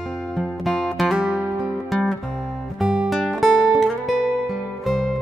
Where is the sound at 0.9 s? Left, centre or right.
Centre.